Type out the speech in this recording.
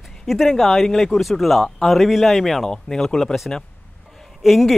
ഇത്തരം കാര്യങ്ങളെക്കുറിച്ചിട്ടുള്ള അറിവില്ലായ്മയാണോ നിങ്ങൾക്കുള്ള പ്രശ്നം? എങ്കിൽ